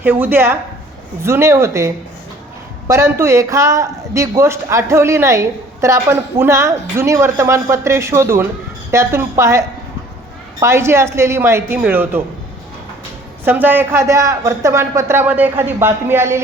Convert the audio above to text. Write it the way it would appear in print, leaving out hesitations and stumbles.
हे उद्या जुने होते, परंतु एखादी गोष्ट आठवली नाही तर आपण पुन्हा जुनी वर्तमानपत्रे शोधून त्यातून पाहिजे असलेली माहिती मिळवतो. समजा एखाद्या वर्तमानपत्रामध्ये एखादी बातमी आलेली.